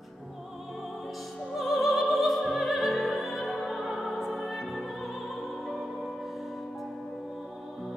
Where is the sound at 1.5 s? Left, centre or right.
Centre.